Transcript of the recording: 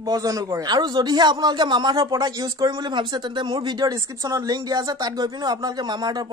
বৰ্জনো কৰে। আৰু যদিহে আপোনালোকে মামাআৰ্থৰ প্ৰডাক্ট ইউজ কৰিম বুলি ভাবিছে, তেন্তে মোৰ ভিডিঅ'ৰ ডিছক্ৰিপশ্যনত লিংক দিয়া আছে, তাত গৈ পিনিও আপোনালোকে মামাআৰ্থৰ।